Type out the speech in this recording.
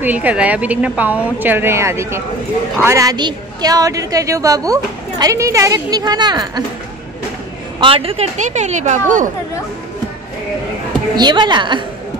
Feel कर रहा है। अभी देखना पाँव चल रहे हैं आदि के। और आदि क्या ऑर्डर कर रहे हो बाबू? अरे नहीं, डायरेक्ट नहीं खाना, ऑर्डर करते हैं पहले बाबू। ये वाला।